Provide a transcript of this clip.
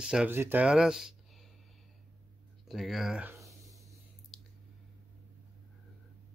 سبزی تیار است دیگه.